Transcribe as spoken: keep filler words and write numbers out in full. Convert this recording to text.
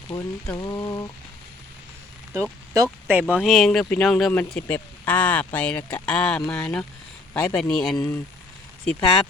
ฝนตก ตกตกแต่บ่แห้งเด้อพี่น้องเด้อมันสิแบบอ้าไปแล้วก็อ้ามาเนาะไปบัดนี้อัน สิพา